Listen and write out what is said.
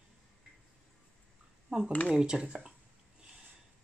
നമുക്കൊന്ന് വേവിച്ചെടുക്കാം.